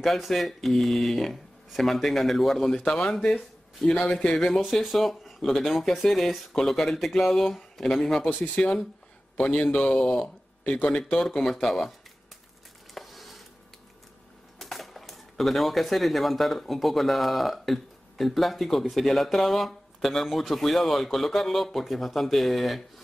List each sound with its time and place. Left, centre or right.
0.0 s speech: centre
4.6 s speech: centre
8.4 s speech: centre
11.1 s speech: centre
12.9 s a sound: centre
14.6 s speech: centre